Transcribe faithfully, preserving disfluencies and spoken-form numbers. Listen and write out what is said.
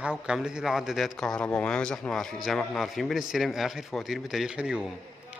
وكاملة العدادات كهرباء ومياه، وزي ما إحنا عارفين زي ما إحنا عارفين بنستلم آخر فواتير بتاريخ اليوم.